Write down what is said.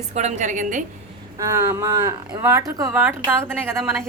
తీసుకోవడం జరిగింది. మా వాటర్ తాగుతూనే కదా మన.